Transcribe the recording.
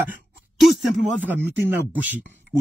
Tout simplement, u b'a fɛ ka meeting na gosi.